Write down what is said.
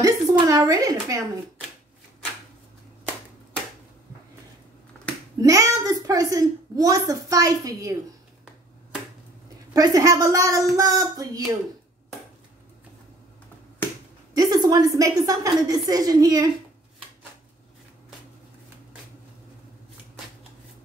This is one already in the family. Now this person wants to fight for you. Person have a lot of love for you. This is one that's making some kind of decision here.